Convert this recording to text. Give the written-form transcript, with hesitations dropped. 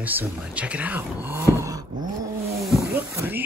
Some check it out. Ooh, look, buddy.